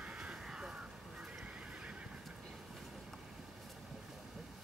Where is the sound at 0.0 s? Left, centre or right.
Right.